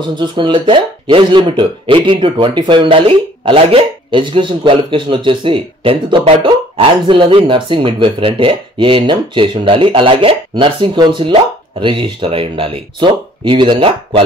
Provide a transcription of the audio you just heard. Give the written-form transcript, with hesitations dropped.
కోసం చూసుకున్నట్లయితే age limit 18 to 25 ఉండాలి. అలాగే ఎడ్యుకేషన్ క్వాలిఫికేషన్ వచ్చేసి 10th తో పాటు auxiliary nursing midwifery అంటే ANM చేసి ఉండాలి. అలాగే నర్సింగ్ కౌన్సిల్ లో రిజిస్టర్ అయి ఉండాలి. సో ఈ విధంగా.